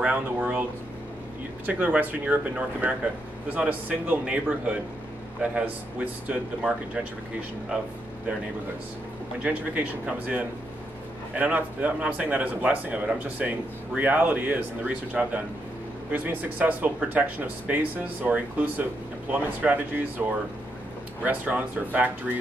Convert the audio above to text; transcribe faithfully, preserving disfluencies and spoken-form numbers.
Around the world, particularly Western Europe and North America, there's not a single neighborhood that has withstood the market gentrification of their neighborhoods. When gentrification comes in, and I'm not, I'm not saying that as a blessing of it, I'm just saying reality is, in the research I've done, there's been successful protection of spaces or inclusive employment strategies or restaurants or factories.